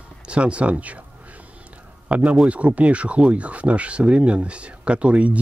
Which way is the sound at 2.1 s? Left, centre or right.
Right.